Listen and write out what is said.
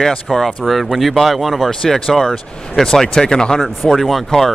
Gas car off the road. When you buy one of our CXRs, it's like taking 141 cars.